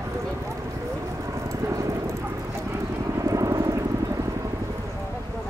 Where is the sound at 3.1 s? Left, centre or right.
Right.